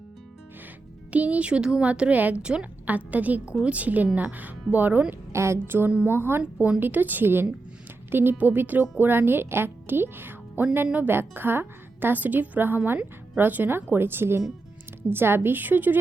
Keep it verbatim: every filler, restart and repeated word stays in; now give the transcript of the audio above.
তিনি শুধুমাত্র একজন আধ্যাত্মিক গুরু ছিলেন না, বরং একজন মহান পণ্ডিতও ছিলেন। তিনি পবিত্র কোরআনের একটি অনন্য ব্যাখ্যা তাসরিফ রহমান রচনা করেছিলেন, যা বিশ্বজুড়ে।